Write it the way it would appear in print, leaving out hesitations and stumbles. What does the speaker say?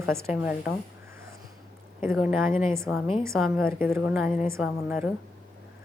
First time వెళ్ళటం. ఇదిగోండి ఆంజనేయ స్వామి, స్వామివారికి ఎదురుగుండా ఆంజనేయ స్వామి ఉన్నారు.